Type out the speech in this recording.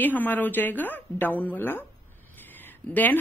ये हमारा हो जाएगा डाउन वाला। Then.